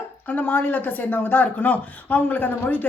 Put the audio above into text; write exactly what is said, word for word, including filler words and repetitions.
அந்த மாநிலத்தை சேர்ந்தவங்க தான் இருக்கணும். அவங்களுக்கு அந்த மொழி.